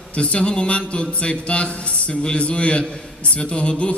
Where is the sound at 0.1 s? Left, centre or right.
Left.